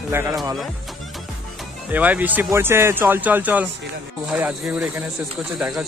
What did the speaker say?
লেখাটা ভালো। এ ভাই বৃষ্টি পড়ছে, চল চল চল ভাই। আজকে করে এখানে শেষ করছে, দেখা।